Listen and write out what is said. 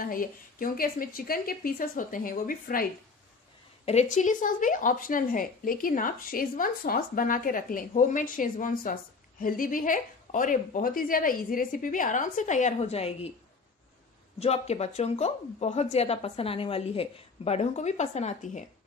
है ये, क्योंकि इसमें चिकन के पीसेस होते हैं, वो भी fried. Red chilli sauce भी ऑप्शनल है, लेकिन आप शेजवान सॉस बना के रख लें, homemade Schezwan sauce healthy भी है और ये बहुत ही ज्यादा इजी रेसिपी भी आराम से तैयार हो जाएगी, जो आपके बच्चों को बहुत ज्यादा पसंद आने वाली है, बड़ों को भी पसंद आती है।